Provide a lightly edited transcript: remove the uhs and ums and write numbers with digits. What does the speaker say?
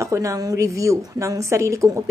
Ako ng review ng sarili kong opinion.